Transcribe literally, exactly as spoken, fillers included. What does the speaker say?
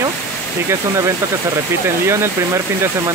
Y que es un evento que se repite en León el primer fin de semana.